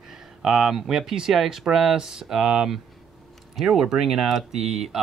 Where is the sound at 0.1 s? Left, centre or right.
Centre.